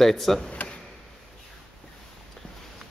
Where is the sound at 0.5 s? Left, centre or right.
Left.